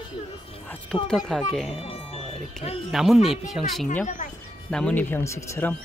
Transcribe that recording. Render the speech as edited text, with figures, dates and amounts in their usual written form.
아주 독특하게 이렇게 나뭇잎 형식요. 나뭇잎 형식처럼.